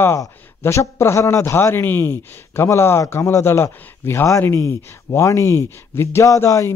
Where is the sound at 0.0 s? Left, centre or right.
Left.